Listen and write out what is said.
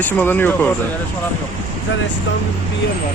Yerleşim alanı yok orada. Yerleşim alanı yok. Bir tane eskiden bir yer var.